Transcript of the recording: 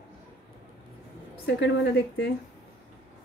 Second वाला देखते हैं।